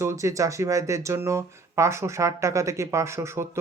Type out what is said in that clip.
চলছে চাষি ভাইদের জন্য 560 টাকা থেকে 570।